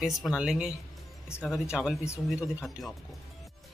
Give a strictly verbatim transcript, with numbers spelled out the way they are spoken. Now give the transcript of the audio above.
Paste बना लेंगे। इसके बाद अभी चावल पीसूंगी तो दिखाती हूँ आपको।